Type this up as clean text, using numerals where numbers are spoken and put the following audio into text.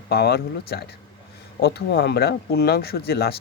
পাওয়ার হলো 4। অথবা আমরা পূর্ণাংশ যে লাস্ট।